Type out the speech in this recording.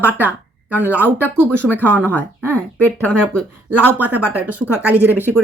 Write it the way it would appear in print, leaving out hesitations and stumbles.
বাটা, কারণ লাউটা খুব ওই সময় খাওয়ানো হয়, হ্যাঁ, পেট ঠান্ডা থাকা, লাউ পাতা বাটা, এটা শুখা কালি জিরে বেশি করে।